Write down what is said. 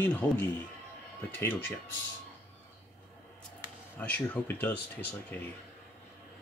Hoagie potato chips. I sure hope it does taste like a